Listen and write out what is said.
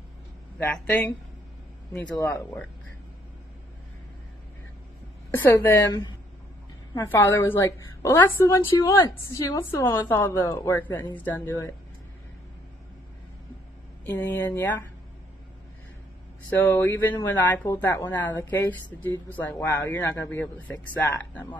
That thing needs a lot of work. So then my father was like, well, that's the one she wants. She wants the one with all the work that needs done to it. And yeah. So even when I pulled that one out of the case, the dude was like, wow, you're not going to be able to fix that. And I'm